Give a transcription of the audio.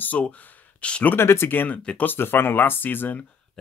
So, just looking at it again, they got to the final last season.